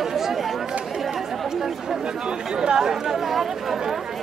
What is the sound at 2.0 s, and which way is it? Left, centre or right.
Chatter, right.